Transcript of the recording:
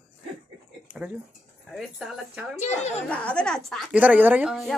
अरे साला अच्छा। इधर आइए, इधर आइए।